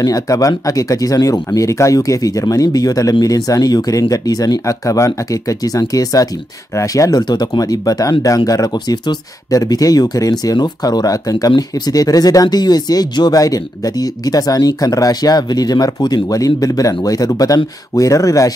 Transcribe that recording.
Akka ba'an akeekkachiisaniiru. Ameerikaa, UK fi Jarmaniin biyyoota lammiileen isaanii Yuukireen gadhiisanii akka ba'an akeekkachiisan keessaati. Raashiyaan loltoota 100,000 ta'an daangaarra qubsiiftus darbitee Yuukireen seenuuf karoora akka hin qabne ibsite. Pireezidaantii USA Joe Biden gita isaanii kan Raashiyaa Vladimir Putin waliin bilbilan wayita dubbatan weerarri.